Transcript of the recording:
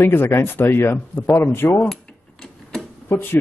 Fingers against the bottom jaw, puts you